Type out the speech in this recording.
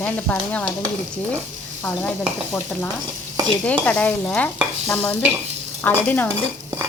இந்த பாருங்கள் வதங்கிடுச்சு. அவ்வளோதான், இதை எடுத்து போட்டுடலாம். இப்போ இதே கடாயில் நம்ம வந்து ஆல்ரெடி நான் வந்து